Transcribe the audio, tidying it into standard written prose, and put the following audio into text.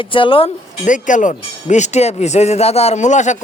চলন দেখ চলন 20 টাকা পিস। ওই যে দাদা আর মূলা শাক।